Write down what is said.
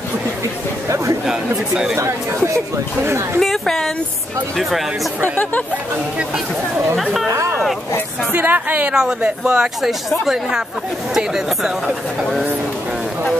Yeah, it's exciting. New friends. New friends. See that? I ate all of it. Well, actually, she split in half with David, so.